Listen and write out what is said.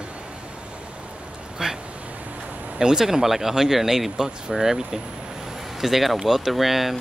Crap. And we're talking about like 180 bucks for everything. Because they got to weld the ram.